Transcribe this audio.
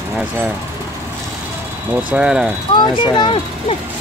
Hai xe. Một xe này, hai xe.